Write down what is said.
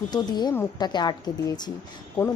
সুতো দিয়ে মুখটাকে আটকে দিয়েছি। কোনো।